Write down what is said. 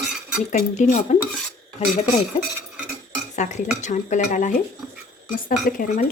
आणि कंटिन्यू आपण हलवत राहायचं. साखरेला छान कलर आला आहे. मस्त आपलं कॅरमल.